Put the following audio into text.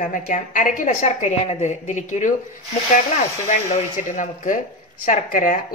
വയ്ക്കാം. 1/2 കിലോ ശർക്കരയാണിത്. ഇതിലേക്കൊരു 3/4 ഗ്ലാസ് വെള്ളം ഒഴിച്ചിട്ട് നമുക്ക് ശർക്കര